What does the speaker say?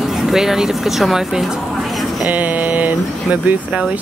Ik weet nog niet of ik het zo mooi vind. En mijn buurvrouw is